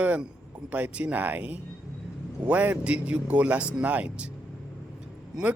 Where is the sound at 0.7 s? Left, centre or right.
Centre.